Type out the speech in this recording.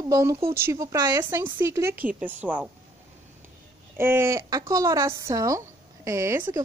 Bom no cultivo para essa encíclia aqui, pessoal. A coloração é essa que eu